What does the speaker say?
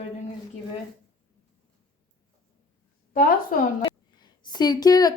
Gördüğünüz gibi. Daha sonra sirkeyle.